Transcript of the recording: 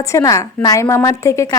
আছে না, নাই মামার থেকে।